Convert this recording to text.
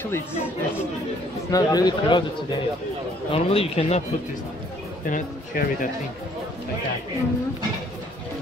Actually, it's not really crowded today. Normally you cannot put this, cannot carry that thing like that.